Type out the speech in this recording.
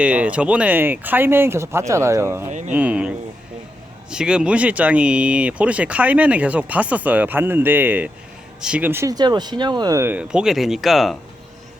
저번에 카이맨 계속 봤잖아요. 네, 카이맨. 지금 문 실장이 포르쉐 카이맨은 계속 봤었어요. 봤는데 지금 실제로 신형을 보게 되니까.